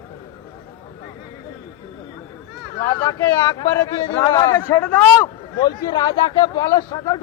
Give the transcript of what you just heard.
রাজাকে একবারে দিয়ে দিলাম। রাজাকে ছেড়ে দাও। বলছি রাজাকে বলের সাথে।